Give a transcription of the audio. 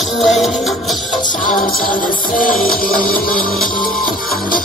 悄悄的飞。